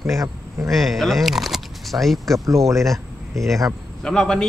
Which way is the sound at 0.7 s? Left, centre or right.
Centre.